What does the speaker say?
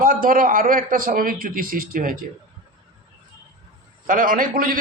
ধরো আরও একটা স্বাভাবিক চ্যুতি সৃষ্টি হয়েছে। তাহলে অনেকগুলো যদি